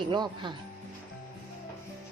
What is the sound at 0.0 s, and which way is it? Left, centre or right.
Speech, centre.